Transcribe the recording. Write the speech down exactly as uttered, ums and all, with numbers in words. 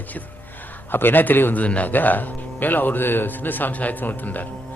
அப்போ என்ன தெளிவு வந்ததுன்னாக்கா, மேலே அவர் சின்னசாமி சாயத்தின் ஒருத்தர் இருந்தார்.